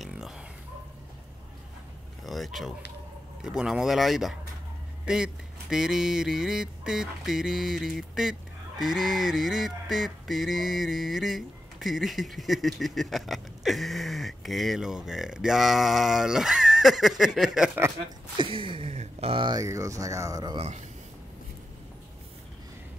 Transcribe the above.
Lindo. Quedó de show. Tipo una modeladita. Tit, tiririri, tit, tiriri, tit, tiririri, tit, tiririri, tiriri. Qué lo que. Diablo. Ay, qué cosa cabrón.